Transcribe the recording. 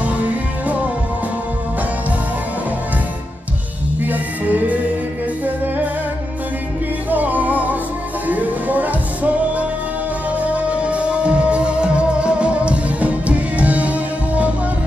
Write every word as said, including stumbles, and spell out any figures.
Oído. Ya sé que te den brinquitos el corazón. Y luego.